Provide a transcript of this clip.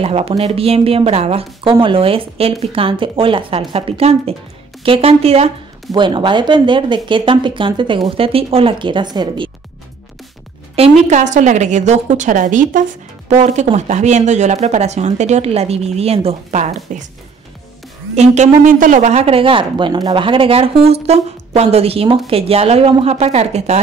Las va a poner bien, bien bravas, como lo es el picante o la salsa picante. ¿Qué cantidad? Bueno, va a depender de qué tan picante te guste a ti o la quieras servir. En mi caso le agregué 2 cucharaditas porque, como estás viendo, yo la preparación anterior la dividí en 2 partes. ¿En qué momento lo vas a agregar? Bueno, la vas a agregar justo cuando dijimos que ya la íbamos a apagar, que estaba